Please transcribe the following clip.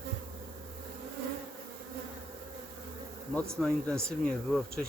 Mocno intensywnie było wcześniej.